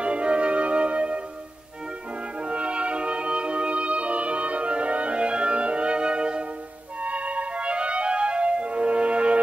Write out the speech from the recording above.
(no speech)